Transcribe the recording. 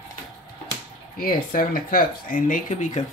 Yeah, Seven of Cups. And they could be